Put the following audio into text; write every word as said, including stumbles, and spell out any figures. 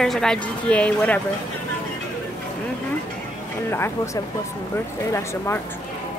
I got G T A, whatever. Mm-hmm. And the iPhone seven Plus for my birthday, that's in March.